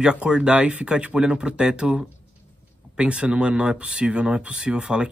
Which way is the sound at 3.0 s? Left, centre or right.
Right.